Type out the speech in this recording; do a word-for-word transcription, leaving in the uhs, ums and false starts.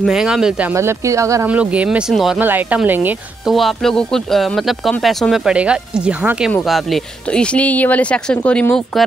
महंगा मिलता है। मतलब कि अगर हम लोग गेम में से नॉर्मल आइटम लेंगे तो वो आप लोगों को आ, मतलब कम पैसों में पड़ेगा यहाँ के मुकाबले। तो इसलिए ये वाले सेक्शन को रिमूव कर।